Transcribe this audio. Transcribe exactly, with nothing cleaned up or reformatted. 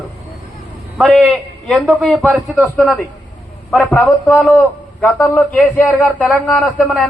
మరి ఎందుకు ఈ పరిస్థితి వస్తున్నది? మరి ప్రభుత్వాలు గతంలో కేసీఆర్ గారు తెలంగాణ వస్తే మన.